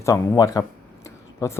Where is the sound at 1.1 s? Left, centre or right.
Centre.